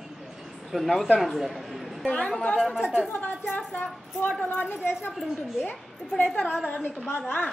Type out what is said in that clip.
So నవ్వుతాను చూడక. ఆమె కోసం చచ్చిపోతా చేస్తా ఫోటోలు అన్నీ చేసినప్పుడు ఉంటుంది, ఇప్పుడైతే రాదా నీకు బాధ?